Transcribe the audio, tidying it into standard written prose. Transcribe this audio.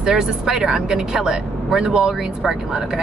There's a spider, I'm gonna kill it. We're in the Walgreens parking lot, okay?